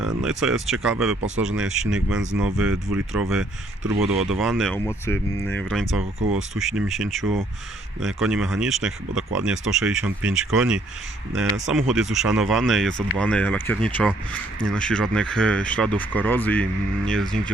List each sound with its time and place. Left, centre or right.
0.0 s speech: centre